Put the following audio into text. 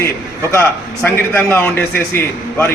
ఒక సంఘటితంగా ఉండేసేసి వారు.